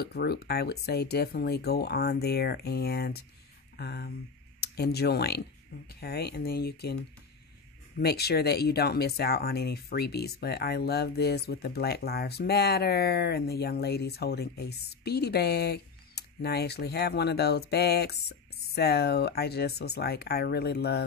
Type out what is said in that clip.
Group, I would say definitely go on there and join. Okay, and then you can make sure that you don't miss out on any freebies. But I love this with the Black Lives Matter and the young ladies holding a Speedi bag. And I actually have one of those bags. So I just was like, I really love